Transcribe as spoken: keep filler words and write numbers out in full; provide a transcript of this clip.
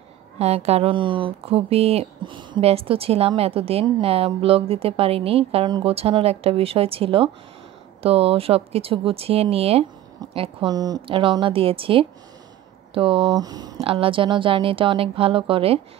কারণ খুবই ব্যস্ত ছিলাম এতদিন, ব্লগ দিতে পারিনি, কারণ গোছানোর একটা বিষয় ছিল। তো সব কিছু গুছিয়ে নিয়ে এখন রওনা দিয়েছি। তো আল্লাহ যেন জার্নিটা অনেক ভালো করে।